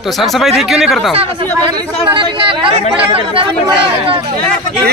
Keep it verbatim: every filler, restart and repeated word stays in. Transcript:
तो साफ सफाई थी क्यों नहीं करता हूँ?